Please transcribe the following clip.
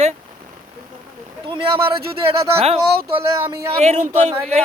তুমি আমার যদি এটা দাও তাহলে আমি এই রুম তো।